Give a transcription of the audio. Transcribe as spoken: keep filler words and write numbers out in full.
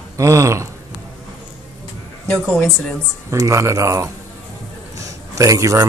Mm. No coincidence. None at all. Thank you very much.